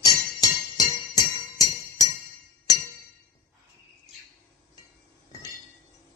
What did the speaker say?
(no speech)